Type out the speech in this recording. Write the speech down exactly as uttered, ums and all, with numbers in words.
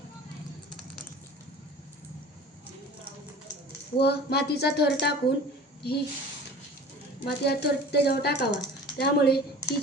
व मातीचा थर टाकून ही मातीचा थर त्याच्यावर टाकावा. त्यामुळे ही.